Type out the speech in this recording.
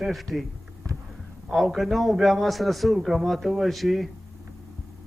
50. او که نه بیا ما سره څه وکړه؟ ما ته ووایه چې.